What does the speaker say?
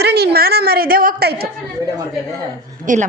ನೀನ್ ಮಾನ ಮರ್ಯಾದೆ ಹೋಗ್ತಾ ಇತ್ತು. ಇಲ್ಲ.